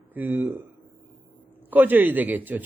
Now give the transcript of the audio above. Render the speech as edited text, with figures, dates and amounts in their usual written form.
꺼져야 되겠죠.